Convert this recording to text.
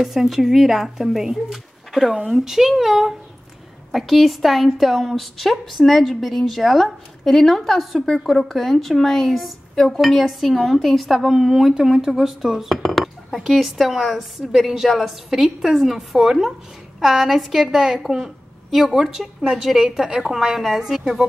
Interessante virar também. Prontinho! Aqui está então os chips, né, de berinjela. Ele não tá super crocante, mas eu comi assim ontem, estava muito, muito gostoso. Aqui estão as berinjelas fritas no forno. Ah, na esquerda é com iogurte, na direita é com maionese. Eu vou